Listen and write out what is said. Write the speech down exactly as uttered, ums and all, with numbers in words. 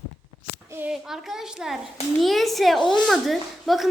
Ee, arkadaşlar niyeyse olmadı. Bakın.